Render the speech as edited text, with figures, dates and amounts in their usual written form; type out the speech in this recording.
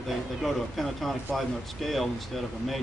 They go to a pentatonic 5-note scale instead of a major.